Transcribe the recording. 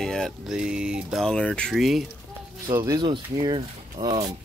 At the Dollar Tree. So these ones here,